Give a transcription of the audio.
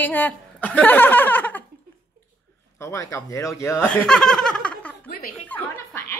Ha. Không ai cầm vậy đâu chị ơi. Quý vị thấy khó nó phả.